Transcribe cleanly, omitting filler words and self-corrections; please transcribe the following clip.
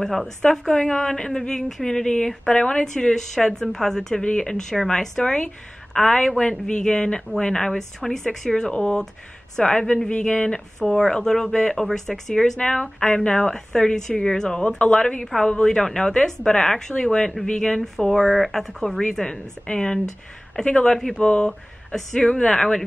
With all the stuff going on in the vegan community, but I wanted to just shed some positivity and share my story. I went vegan when I was 26 years old, so I've been vegan for a little bit over 6 years now. I am now 32 years old. A lot of you probably don't know this, but I actually went vegan for ethical reasons, and I think a lot of people assume that I went